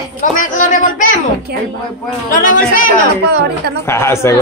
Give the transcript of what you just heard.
Lo revolvemos. Lo revolvemos. No puedo ahorita, no. Ah, seguro.